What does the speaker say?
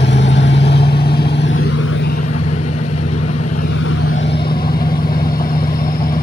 (no speech)